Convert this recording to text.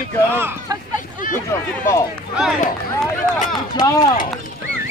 Go. Good job. Get the ball. Get the ball. Good job.